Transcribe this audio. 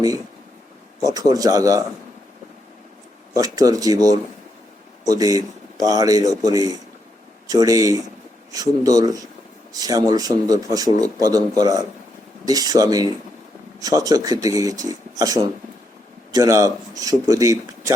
কঠোর জায়গা, কষ্টর জীবন, ওদের পাহাড়ের ওপরে চড়ে সুন্দর শ্যামল সুন্দর ফসল উৎপাদন করার দৃশ্য আমি স্বচক্ষে দেখে গেছি। আসুন জনাব সুপ্রদীপ।